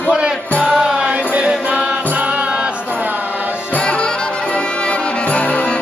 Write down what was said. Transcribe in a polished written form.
Μωρέ καημένε Αναστασία.